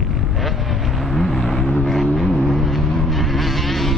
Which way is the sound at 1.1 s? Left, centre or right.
Centre.